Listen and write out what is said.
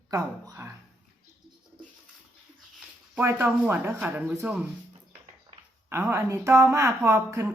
9ค่ะ ปล่อยต่อหวดเด้อค่ะท่านผู้ชม เอาอันนี้ต่อมาพอขึ้น